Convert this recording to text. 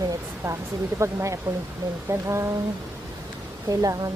Minutes pa. Kasi dito pag may appointment ka na, kailangan.